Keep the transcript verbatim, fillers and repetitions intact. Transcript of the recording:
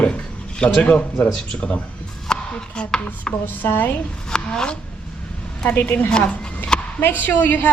Dlaczego? Zaraz się przekonamy. You cut this both side out. Cut it in half. Make sure you have.